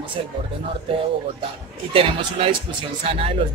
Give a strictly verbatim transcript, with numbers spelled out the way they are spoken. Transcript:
El borde norte de Bogotá y tenemos una discusión sana de los